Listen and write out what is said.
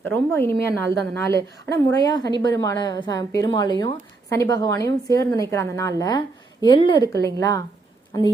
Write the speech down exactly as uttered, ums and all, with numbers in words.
ரொம்ப இனிமையான நாள் தான் அந்த நாள். ஆனால் முறையாக சனி பெருமான ச பெருமாளையும் சனி பகவானையும் சேர்ந்து நிற்கிற அந்த நாளில் எள்ளு இருக்கு இல்லைங்களா, அந்த.